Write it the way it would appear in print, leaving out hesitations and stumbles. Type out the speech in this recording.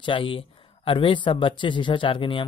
चाहिए और वे सब बच्चे शिष्टाचार के नियम।